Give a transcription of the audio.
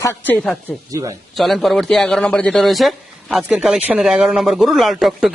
থাকছেই থাকছে। জি ভাই। চলেন পরবর্তী 11 নম্বর যেটা রয়েছে আজকের কালেকশনের 11 নম্বর গরু, লাল টকটকে।